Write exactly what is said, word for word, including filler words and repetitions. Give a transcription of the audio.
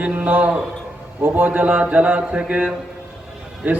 বিভিন্ন উপজেলা, জেলা থেকে।